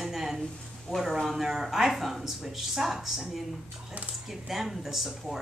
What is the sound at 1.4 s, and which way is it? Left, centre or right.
Speech, centre.